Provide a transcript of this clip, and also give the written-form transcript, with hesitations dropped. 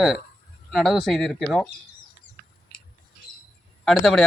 நடவு செய்திருக்கிறோம். அடுத்தபடியாக.